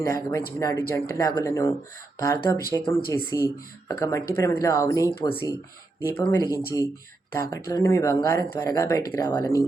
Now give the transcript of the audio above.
నాగపంచమి నాడు జంట నాగులను పాలతో అభిషేకం చేసి ఒక మట్టి ప్రమిదలో ఆవు నెయ్యి పోసి దీపం వెలిగించి తాకట్టులో మీ బంగారం త్వరగా బయటకు రావాలని.